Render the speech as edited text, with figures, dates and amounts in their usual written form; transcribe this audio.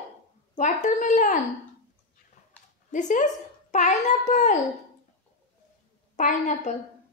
Watermelon. This is pineapple. Pineapple.